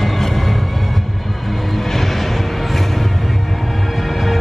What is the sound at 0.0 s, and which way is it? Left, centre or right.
Vehicle, centre.